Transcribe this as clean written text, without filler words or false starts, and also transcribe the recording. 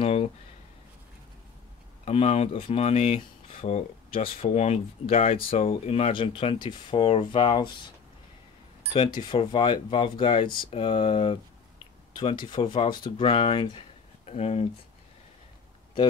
Amount of money for just for one guide. So imagine 24 valves, 24 valve guides, 24 valves to grind, and